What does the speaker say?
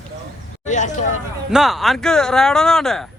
എന്നാ അനക്ക് റാഡോണ വേണ്ടേ?